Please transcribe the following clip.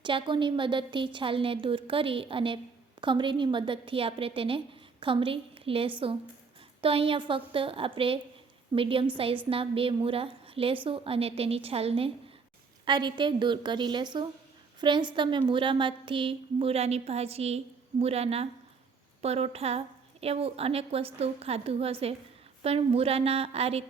ચાકુની મદદથી છાલને દૂર કરી અને ખમણીની મદદથી આપણે તેને ખમણી લેશું. તો અહીંયા ફક્ત આપણે મીડિયમ સાઇઝના બે મૂળા લેશું અને તેની છાલને આ રીતે દૂર કરી લેશું. ફ્રેન્ડ્સ, તમે મૂળામાંથી મૂળાની ભાજી, મૂળાના પરોઠા એવું અનેક વસ્તુ ખાધું હશે, પણ મૂળાના આ રીતે.